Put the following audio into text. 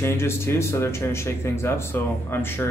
Changes too, so they're trying to shake things up. So I'm sure.